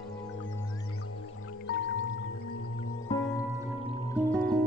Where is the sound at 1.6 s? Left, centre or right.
Left.